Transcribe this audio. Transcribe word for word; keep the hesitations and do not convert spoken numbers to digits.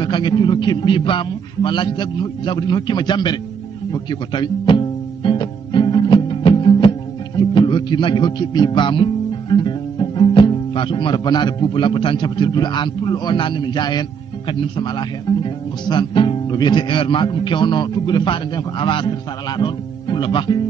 Kanŋe cuul hokkima ɓi bamum walla jagodin hokkima jambere hokki ko tawi. So pullo hokki naggue hokki ɓi bamum. Fatou Oumar Bonare Boubou Labbo tan capatir duule an pullo o nanni mi jaa hen kadi nimsam ala hen ko san ɗo wiyete événement ɗum kewno tuggude faade nden ko avance retard ala ɗon pullo Ba.